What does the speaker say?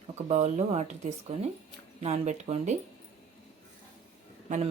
ఒక బౌల్లో వాటర్ తీసుకొని నానబెట్టుకోండి. మనం.